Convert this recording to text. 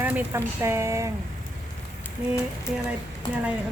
มีตำแตง มีอะไร มีอะไรเนี่ย